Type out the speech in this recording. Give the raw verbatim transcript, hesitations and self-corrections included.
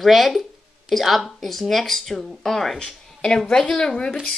Red is up is next to orange. In a regular Rubik's